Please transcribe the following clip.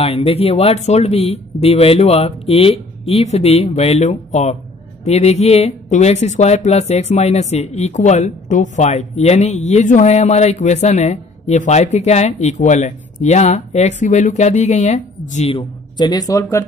9। देखिए what should be the value of a if the value of, तो ये देखिए 2x² plus x minus a equal to 5, यानी ये जो है हमारा इक्वेशन है ये 5 के क्या है, इक्वल है। यहाँ x की वैल्यू क्या दी गई है, 0। चलिए सॉल्व करते।